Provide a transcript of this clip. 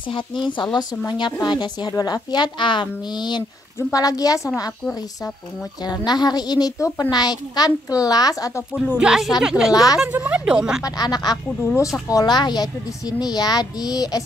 Sehat nih, insya Allah semuanya pada sehat walafiat, amin. Jumpa lagi ya sama aku Risa Pungut Channel. Nah, hari ini tuh penaikan kelas ataupun lulusan kelas di tempat anak aku dulu sekolah, yaitu di sini ya, di